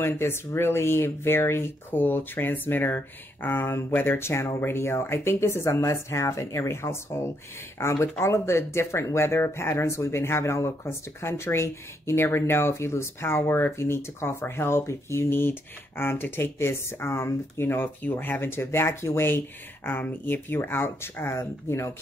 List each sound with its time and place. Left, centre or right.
0.0 s speech: left